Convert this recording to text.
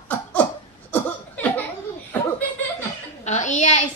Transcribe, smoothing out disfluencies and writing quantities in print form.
Oh, Iya.